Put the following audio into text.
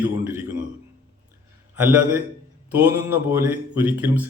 ചെയ്തുകൊണ്ടിരിക്കുന്നത്. അല്ലാതെ തോന്നുന്ന പോലെ ഒരിക്കലും.